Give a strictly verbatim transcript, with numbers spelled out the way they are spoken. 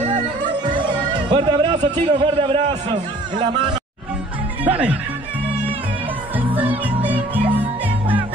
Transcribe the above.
Fuerte abrazo, chicos, fuerte abrazo. En la mano. Dale.